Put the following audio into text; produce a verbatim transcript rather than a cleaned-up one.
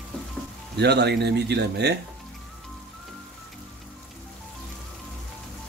ရတာလေးနဲ့မြည်ကြည့်လိုက်မယ်။